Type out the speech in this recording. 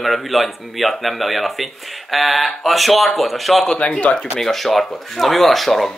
Mert a villany miatt nem olyan a fény. A sarkot megmutatjuk még a sarkot. Na, mi van a sarokban?